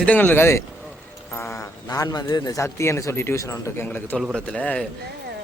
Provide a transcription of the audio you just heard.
சித்தங்கள் இருக்காது. நான் வந்து இந்த சக்தின்னு சொல்லி டியூஷன் ஒன்று இருக்குது எங்களுக்கு தொல்புரத்தில்.